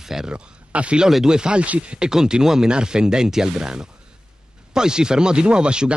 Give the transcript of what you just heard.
Ferro, affilò le due falci e continuò a menar fendenti al grano. Poi si fermò di nuovo asciugando.